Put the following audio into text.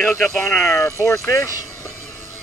Hooked up on our fourth fish.